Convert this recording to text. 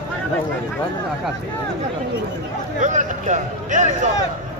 Akasi. Bering zotini.